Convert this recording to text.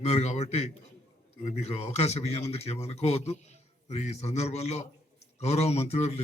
ఉన్నారు కాబట్టి మీకు అవకాశం ఇవ్వనందుకు ఏమనుకోవద్దు. మరి ఈ సందర్భంలో గౌరవ మంత్రివర్యులు.